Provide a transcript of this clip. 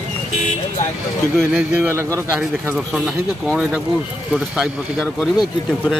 କିନ୍ତୁ NHAI ବାଲାଙ୍କର କାହାରି ଦେଖା ଦର୍ଶନ ନାହିଁ ଯେ କ'ଣ ଏଟାକୁ ଗୋଟେ ସ୍ଥାୟୀ ପ୍ରତିକାର କରିବେ କି ଟେମ୍ପୋରାରୀ।